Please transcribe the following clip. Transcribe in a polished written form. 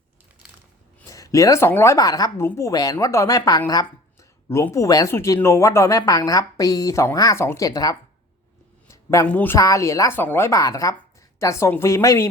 เหรียญละ200 บาทนะครับ หลวงปู่แหวนวัดดอยแม่ปังนะครับ หลวงปู่แหวนสุจินโนวัดดอยแม่ปังนะครับ ปี2527นะครับ แบ่งบูชาเหรียญละ200 บาทนะครับ จัดส่งฟรีไม่มี